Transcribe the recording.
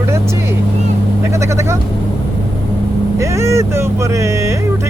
উঠে যাচ্ছি, দেখো দেখো দেখো, এই তো উপরে উঠে।